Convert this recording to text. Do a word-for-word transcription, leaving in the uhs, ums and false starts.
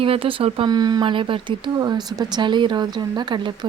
ಇವತ್ತು ಸ್ವಲ್ಪ ಮಳೆ ಬರ್ತಿತ್ತು, ಸ್ವಲ್ಪ ಚಳಿ ಇರೋದ್ರಿಂದ ಕಡಲೆಪುರಿ.